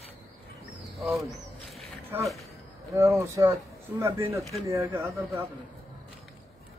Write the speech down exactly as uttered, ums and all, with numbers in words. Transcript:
هاولي. شحال؟ Les recettes. سمع بينا الدنيا كاع، هضر بعقلك.